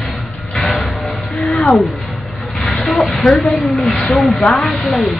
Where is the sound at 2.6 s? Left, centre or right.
Left.